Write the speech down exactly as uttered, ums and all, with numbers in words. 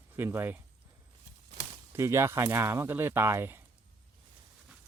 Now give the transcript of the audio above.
ขึ้นไป ถือยาฆ่าหญ้ามันก็เลยตาย